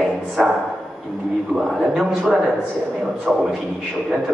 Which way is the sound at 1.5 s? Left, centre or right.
Centre.